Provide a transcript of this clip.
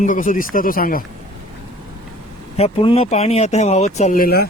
तुमका कसं दिसता तो सांगा. ह्या पूर्ण पाणी आता ह्या वाहत चाललेला.